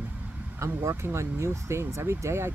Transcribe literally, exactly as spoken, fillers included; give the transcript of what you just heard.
I'm working on new things. Every day I